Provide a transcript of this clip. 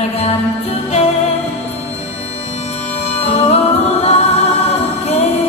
I got him to bed. Oh, I.